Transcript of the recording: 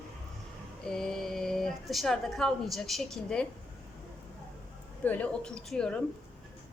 Dışarıda kalmayacak şekilde böyle oturtuyorum.